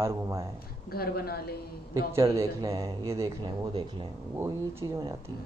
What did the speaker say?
घुमाएं, घर बना लें, पिक्चर देख लें, ये देख लें, वो देख लें, वो ये चीज़ें हो जाती हैं।